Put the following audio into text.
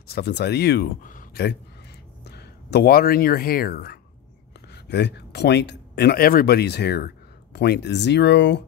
Stuff inside of you, okay? The water in your hair, okay? Point in everybody's hair, 0.0.